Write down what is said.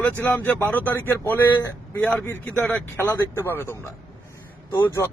বলেছিলাম যে 12 তারিখের পরে পিআরবির কিন্তু একটা খেলা দেখতে পাবে তোমরা। তো যত